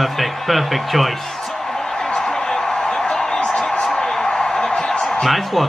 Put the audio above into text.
Perfect, perfect choice. Nice one.